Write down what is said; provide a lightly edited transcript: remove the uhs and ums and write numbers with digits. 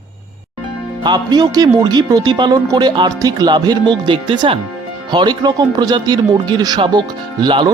আপনিও কি মুরগি প্রতিপালন করে আর্থিক লাভের মুখ দেখতে চান? হরেক রকম প্রজাতির মুরগির শাবক লালন।